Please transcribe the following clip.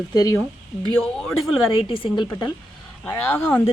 தெரியும். Beautiful variety, single petal அழகாக வந்து.